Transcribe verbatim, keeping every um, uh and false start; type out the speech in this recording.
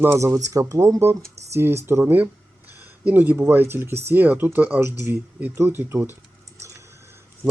Одна заводська пломба з цієї сторони. Іноді буває тільки з цієї, а тут аж дві. І тут, і тут.